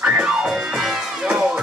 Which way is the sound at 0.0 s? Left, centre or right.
Centre.